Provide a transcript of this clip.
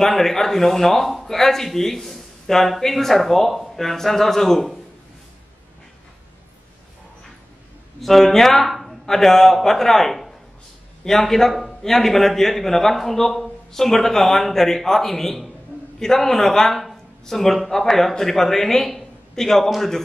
Dari Arduino Uno ke LCD dan pintu servo dan sensor suhu. Selanjutnya ada baterai yang dimana dia digunakan untuk sumber tegangan dari alat ini. Kita menggunakan sumber dari baterai ini 3,7